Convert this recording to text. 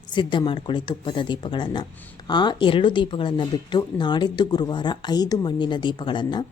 ಸಿದ್ಧ ಮಾಡ್ಕೊಳ್ಳಿ ತುಪ್ಪದ ದೀಪಗಳನ್ನು. ಆ 2 ದೀಪಗಳನ್ನು ಬಿಟ್ಟು ನಾಡಿದ್ದು ಗುರುವಾರ 5 ಮಣ್ಣಿನ ದೀಪಗಳನ್ನು.